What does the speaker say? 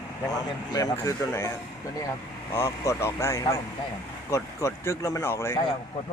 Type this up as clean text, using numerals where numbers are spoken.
แล้วก็เมมเสีย เมมคือตัวไหนฮะ ตัวนี้ครับ อ๋อกดออกได้ใช่ ครับ ไหม ผมใช่ครับ กดจึ๊กแล้วมันออกเลย ใช่ครับกด.